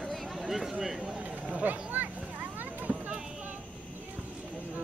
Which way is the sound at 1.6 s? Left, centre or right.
Right.